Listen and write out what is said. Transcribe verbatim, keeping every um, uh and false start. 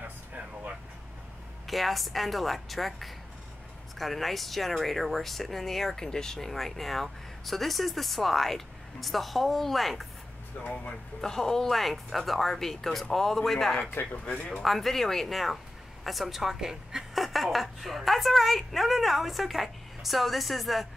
Gas and electric. Gas and electric. It's got a nice generator. We're sitting in the air conditioning right now. So this is the slide. It's the whole length. It's the whole length. The whole length of the R V. It goes Yeah. all the way You wanna back. take a video? I'm videoing it now. That's what I'm talking. Oh, sorry. That's all right. No, no, no. It's okay. So this is the